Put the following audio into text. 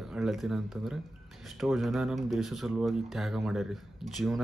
ಅಳ್ಳತ್ತೀನಿ ಅಂತಂದ್ರೆ, ಎಷ್ಟೋ ಜನ ನಮ್ಮ ದೇಶ ಸಲುವಾಗಿ ತ್ಯಾಗ ಮಾಡ್ಯಾರ ಜೀವನ.